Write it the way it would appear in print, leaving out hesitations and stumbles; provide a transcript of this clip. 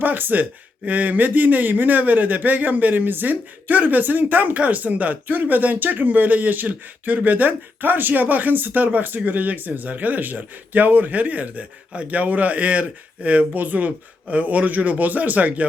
Starbucks'ı Medine-i Münevvere'de Peygamberimizin türbesinin tam karşısında. Türbeden çıkın böyle yeşil türbeden karşıya bakın, Starbucks'ı göreceksiniz arkadaşlar. Gavur her yerde. Ha, gavura eğer bozulup orucunu bozarsan.